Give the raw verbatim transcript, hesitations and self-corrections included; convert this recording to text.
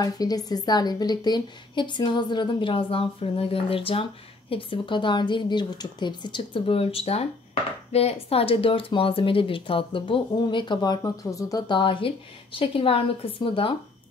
Tarifiyle sizlerle birlikteyim. Hepsini hazırladım. Birazdan fırına göndereceğim. Hepsi bu kadar değil. Bir buçuk tepsi çıktı bu ölçüden. Ve sadece dört malzemeli bir tatlı bu. Un ve kabartma tozu da dahil. Şekil verme kısmı da